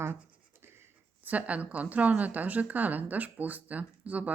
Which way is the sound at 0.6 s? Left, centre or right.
Right.